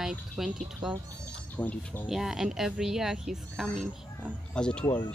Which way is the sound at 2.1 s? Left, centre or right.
Centre.